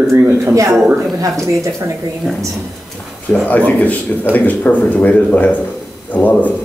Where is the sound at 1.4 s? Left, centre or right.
Right.